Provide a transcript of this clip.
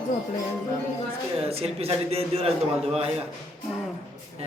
झोपले. सेल्फीसाठी देऊ राहिले तुम्हाला तेव्हा आहे का? हं.